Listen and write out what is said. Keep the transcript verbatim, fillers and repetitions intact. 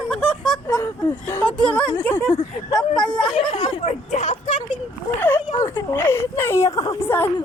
Pati naman ka na pala. Cutting board. Naiyak ako sa ano.